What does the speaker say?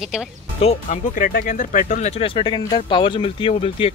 तो हमको क्रेटा के अंदर petrol natural aspirated के अंदर पावर जो मिलती है वो मिलती है।